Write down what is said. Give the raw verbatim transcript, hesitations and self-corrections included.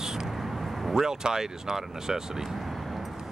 Real tight is not a necessity.